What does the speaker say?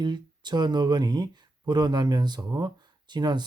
1천억 원이 불어나면서 지난